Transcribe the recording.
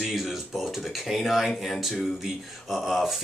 Diseases both to the canine and to the